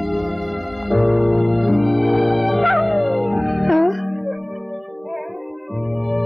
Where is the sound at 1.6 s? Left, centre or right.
Centre.